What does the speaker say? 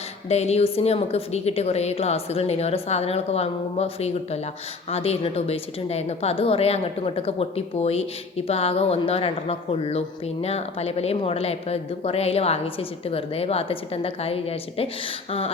Daily യൂസിന് നമുക്ക് free കിട്ടിയ കുറേ ഗ്ലാസ്സുകളുണ്ടായിരുന്നു. ഓരോ സാധനങ്ങളൊക്കെ വാങ്ങുമ്പോൾ ഫ്രീ കിട്ടുമല്ലോ, അതായിരുന്നു കേട്ടോ ഉപയോഗിച്ചിട്ടുണ്ടായിരുന്നു. അപ്പോൾ അത് കുറേ അങ്ങോട്ടും ഇങ്ങോട്ടൊക്കെ പൊട്ടിപ്പോയി. ഇപ്പോൾ ആകെ ഒന്നോ രണ്ടെണ്ണമൊക്കെ ഉള്ളൂ. പിന്നെ പല പല മോഡലായപ്പോൾ ഇത് കുറേ അതിൽ വാങ്ങിച്ച് വെച്ചിട്ട് വെറുതെ പാത്ത് വെച്ചിട്ട് എന്താ കാര്യം വിചാരിച്ചിട്ട്.